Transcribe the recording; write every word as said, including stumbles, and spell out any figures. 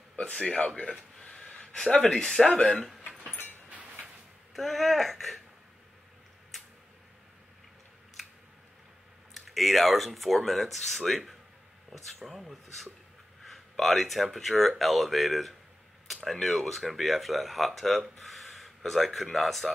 Let's see how good. seventy-seven? The heck? Eight hours and four minutes of sleep? What's wrong with the sleep? Body temperature elevated. I knew it was gonna be after that hot tub because I could not stop.